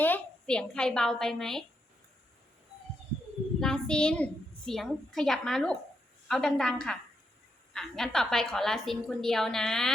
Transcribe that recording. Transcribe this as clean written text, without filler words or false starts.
เสียงใครเบาไปไหม ลาซิน เสียงขยับมาลูก เอาดัง ๆ ค่ะ อ่ะ งั้นต่อไปขอลาซินคนเดียวนะ